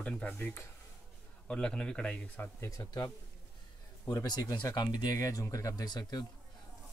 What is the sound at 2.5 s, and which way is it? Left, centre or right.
Speech, left.